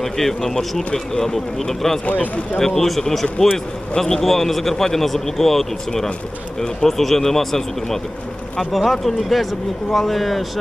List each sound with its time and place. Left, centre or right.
0.0 s a man's voice: centre
2.1 s speech: left
2.6 s a man's voice: centre